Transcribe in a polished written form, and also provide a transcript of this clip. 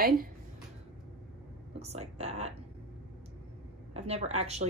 Looks like that. I've never actually